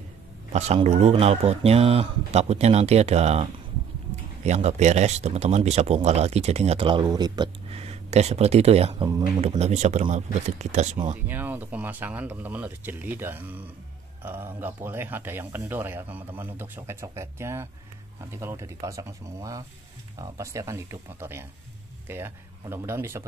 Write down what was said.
Pasang dulu knalpotnya, takutnya nanti ada yang nggak beres, teman-teman bisa bongkar lagi, jadi nggak terlalu ribet. Oke, seperti itu ya teman-teman, mudah-mudahan bisa bermanfaat buat kita semua. Intinya untuk pemasangan teman-teman harus jeli dan nggak boleh ada yang kendor ya teman-teman untuk soket-soketnya. Nanti kalau udah dipasang semua pasti akan hidup motornya. Oke ya, mudah-mudahan bisa.